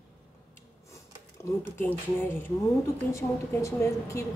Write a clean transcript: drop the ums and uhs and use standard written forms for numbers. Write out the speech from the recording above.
Muito quente, né, gente? Muito quente, muito quente mesmo, que